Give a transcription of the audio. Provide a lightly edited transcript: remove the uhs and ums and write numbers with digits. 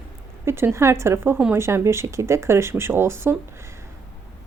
Bütün her tarafı homojen bir şekilde karışmış olsun.